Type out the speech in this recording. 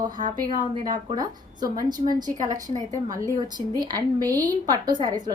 హ్యాపీగా ఉంది నాకు కూడా. సో మంచి మంచి కలెక్షన్ అయితే మళ్ళీ వచ్చింది. అండ్ మెయిన్ పట్టు శారీస్లో.